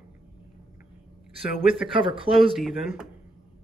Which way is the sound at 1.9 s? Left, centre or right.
Centre.